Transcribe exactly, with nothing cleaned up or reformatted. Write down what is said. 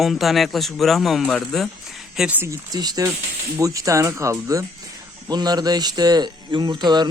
on tane yaklaşık Brahman vardı. Hepsi gitti, işte bu iki tane kaldı. Bunlar da işte yumurtalarını